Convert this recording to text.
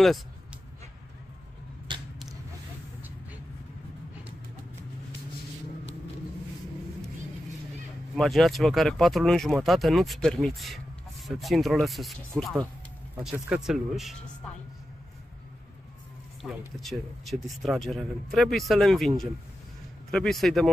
Lesă. Imaginați-vă că are 4 luni jumătate, nu-ți permiți să ții într-o lesă scurtă acest cățeluș. Ia uite ce distragere avem. Trebuie să le învingem. Trebuie să-i demonstrăm.